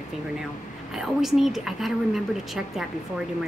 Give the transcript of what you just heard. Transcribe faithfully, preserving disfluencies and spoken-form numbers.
Fingernail. I always need to, I gotta remember to check that before I do my